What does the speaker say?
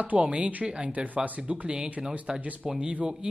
Atualmente, a interface do cliente não está disponível.